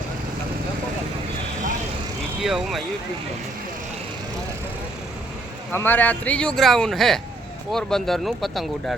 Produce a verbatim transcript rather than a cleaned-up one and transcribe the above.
Video હું યુટ્યુબમાં. અમારે આ ત્રીજું ગ્રાઉન્ડ છે પોરબંદરનું પતંગ ઉડાડ.